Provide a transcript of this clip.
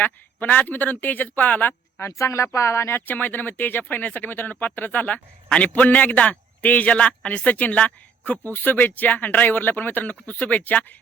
पण आज मित्रांनो तेजच पळाला आणि चांगला पळाला आणि आजच्या मैदानामध्ये तेजा फायनलसाठी मित्रांनो पात्र झाला. आणि पुन्हा एकदा तेजाला आणि सचिनला खूप शुभेच्छा आणि ड्रायव्हरला पण मित्रांनो खूप शुभेच्छा.